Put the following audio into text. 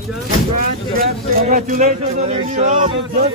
Congratulations on your new album.